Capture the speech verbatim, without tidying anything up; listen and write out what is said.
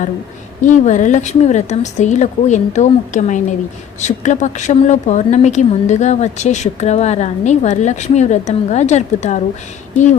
ఈ వరలక్ష్మి వ్రతం స్త్రీలకు ఎంతో ముఖ్యమైనది. శుక్లపక్షంలో పౌర్ణమికి ముందుగా వచ్చే శుక్రవారాన్ని వరలక్ష్మి వ్రతంగా జరుపుతారు. ఈ.